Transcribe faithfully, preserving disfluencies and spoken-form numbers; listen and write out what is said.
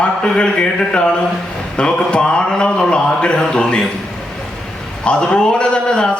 പാട്ടുകൾ കേട്ടിട്ടാണ് നമുക്ക് പാടണമെന്നുള്ള ആഗ്രഹം തോന്നിയത്. അതുപോലെ തന്നെ.